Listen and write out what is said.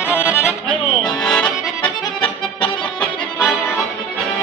¡Ánimo!